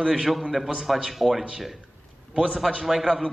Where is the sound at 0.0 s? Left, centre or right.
Centre.